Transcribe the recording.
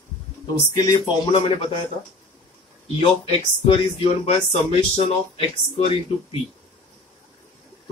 तो उसके लिए फॉर्मूला मैंने बताया था, E of x square is given by summation of x square into p।